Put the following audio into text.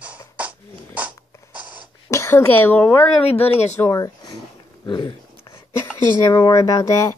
Okay, well, we're going to be building a store. Just never worry about that.